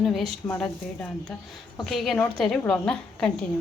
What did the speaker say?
Waste ಮಾಡೋದು ಬೇಡ ಅಂತ. ಓಕೆ, ಹೀಗೆ ನೋಡ್ತಾ ಇರಿ, ವ್ಲಾಗ್ನ ಕಂಟಿನ್ಯೂ.